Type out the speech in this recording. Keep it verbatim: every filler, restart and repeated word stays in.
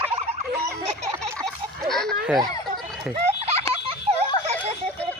হ্যাঁ।